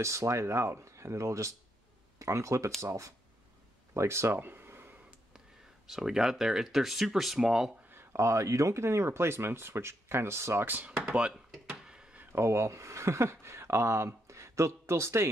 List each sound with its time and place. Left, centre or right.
0.0 s speech: right
3.9 s a sound: right
5.9 s speech: centre
7.9 s speech: right
10.7 s speech: right
11.7 s a sound: centre
12.2 s speech: right